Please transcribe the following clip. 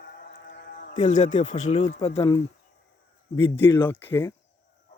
তেল জাতীয় ফসলের উৎপাদন বৃদ্ধির লক্ষ্যে।